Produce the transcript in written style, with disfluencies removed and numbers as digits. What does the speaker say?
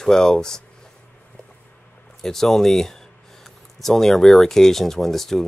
12s. It's only on rare occasions when the student